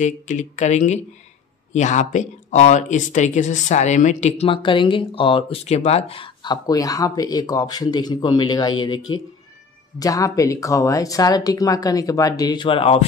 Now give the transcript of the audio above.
Click करेंगे यहाँ पे और इस तरीके से सारे में टिक मार्क करेंगे और उसके बाद आपको यहाँ पे एक ऑप्शन देखने को मिलेगा, ये देखिए जहाँ पे लिखा हुआ है। सारा टिक मार्क करने के बाद डिलीट वाला ऑप्शन।